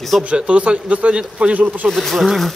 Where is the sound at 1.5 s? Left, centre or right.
Right.